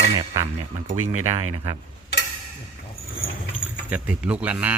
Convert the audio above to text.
แหนบต่ำเนี่ยมันก็วิ่งไม่ได้นะครับ จะติดลูกระนา